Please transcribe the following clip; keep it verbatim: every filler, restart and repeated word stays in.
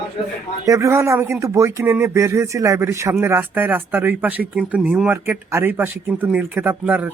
Everyone, আমি কিন্তু বই কিনে নিয়ে বের হয়েছি লাইব্রেরির সামনে রাস্তায়। রাস্তার ওই পাশে কিন্তু নিউ মার্কেট, আর এই পাশে কিন্তু নীলক্ষেত আপনার।